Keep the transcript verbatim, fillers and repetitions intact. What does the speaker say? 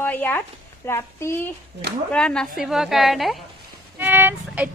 ইয়াত ৰাতি পুৰা নাচিবৰ কাৰণে। Friends।